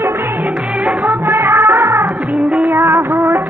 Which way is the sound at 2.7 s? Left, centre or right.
Right.